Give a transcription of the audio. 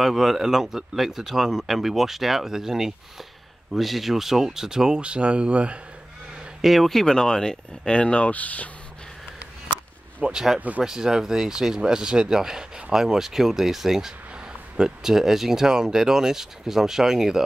Over a long length of time and be washed out if there's any residual salts at all. So yeah, we'll keep an eye on it, and I'll watch how it progresses over the season. But as I said, I almost killed these things, but as you can tell, I'm dead honest, because I'm showing you that.